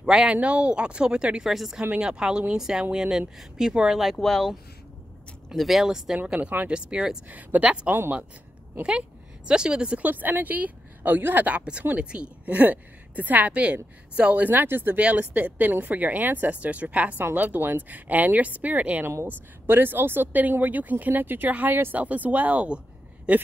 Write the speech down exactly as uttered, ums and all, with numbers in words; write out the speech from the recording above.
Right? I know October thirty-first is coming up, Halloween, Samhain, and people are like, well, the veil is thin, we're gonna conjure spirits, but that's all month, okay? Especially with this eclipse energy. Oh, you have the opportunity to tap in. So it's not just the veil is th- thinning for your ancestors, for passed on loved ones and your spirit animals, but it's also thinning where you can connect with your higher self as well. If